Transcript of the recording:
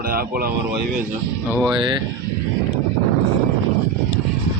આપણે આકોલા વાળો હાઈવે છે. હોય.